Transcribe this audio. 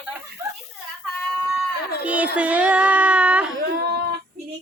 พี่เสือค่ะ พี่เสือ ทีนี้